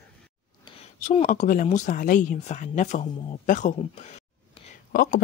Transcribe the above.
ثم أقبل موسى عليهم فعنفهم ووبخهم، وأقبل.